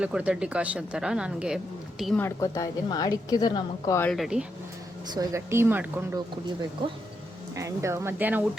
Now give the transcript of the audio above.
ಕೊಡ್ತಾರೆ ಡಿಕಾಷನ್ ಥರ. ನನಗೆ ಟೀ ಮಾಡ್ಕೋತಾ ಇದ್ದೀನಿ. ಮಾಡಿಕ್ಕಿದ್ದಾರೆ ನಮ್ಮಕ್ಕ ಆಲ್ರೆಡಿ. ಸೊ ಈಗ ಟೀ ಮಾಡಿಕೊಂಡು ಕುಡಿಬೇಕು. ಆ್ಯಂಡ್ ಮಧ್ಯಾಹ್ನ ಊಟ.